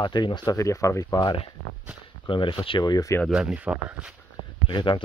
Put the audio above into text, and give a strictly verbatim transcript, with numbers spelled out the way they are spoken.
Non state lì a farvi pare come me le facevo io fino a due anni fa, perché tanto.